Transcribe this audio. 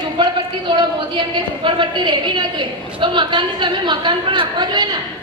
ઝૂંપડપટ્ટી તોડો, મોદી એમ કે ઝૂંપડપટ્ટી રહેવી ના જોઈએ, તો મકાનની સામે મકાન પણ આપવા જોઈએ ને.